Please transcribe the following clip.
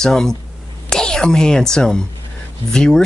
Some damn handsome viewer.